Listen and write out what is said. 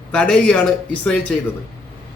തടയുകയാണ് ഇസ്രയേൽ ചെയ്തത്.